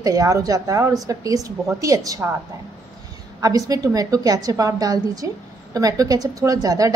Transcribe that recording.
तैयार हो जाता है और इसका टेस्ट बहुत ही अच्छा आता है। अब इसमें टोमेटो केचप आप डाल दीजिए। टोमेटो केचप थोड़ा ज़्यादा।